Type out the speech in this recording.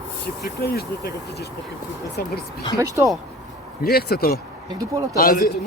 Się przykleisz do tego przecież potem, kurde, Somersby. Weź to! Nie chcę to. Jak do pola Ale